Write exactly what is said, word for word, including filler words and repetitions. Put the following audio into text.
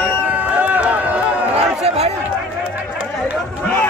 आराम से भाई।